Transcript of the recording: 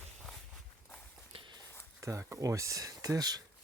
Так, ось теж.